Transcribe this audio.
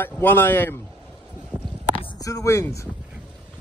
1 a.m. Listen to the wind.